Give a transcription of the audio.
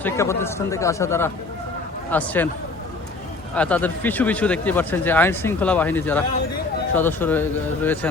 শিক্ষা প্রতিষ্ঠান থেকে আসা তারা আসছেন। তাদের পিছু পিছু দেখতে পাচ্ছেন যে আইন শৃঙ্খলা বাহিনী যারা সদস্য রয়েছেন।